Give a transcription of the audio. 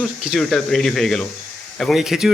খিচুড়িটা রেডি হয়ে গেল। এবং এই খিচুড়ি।